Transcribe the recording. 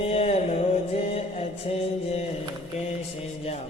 ရဲလိုခြင်းအချင်းချင်း ကင်းရှင်းကြ